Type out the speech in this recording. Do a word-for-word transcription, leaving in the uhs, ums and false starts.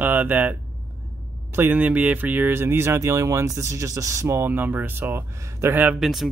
uh, that played in the N B A for years, and these aren't the only ones. This is just a small number. So there have been some